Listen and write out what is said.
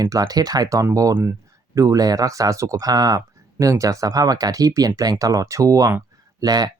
ประเทศไทยตอนบน ดูแลรักษาสุขภาพ เนื่องจากสภาพอากาศที่เปลี่ยนแปลงตลอดช่วง และ